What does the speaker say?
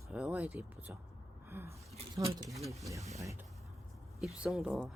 이 아이도 예쁘죠. 저 아이도 너무 예뻐요. 이 아이도. 입성도.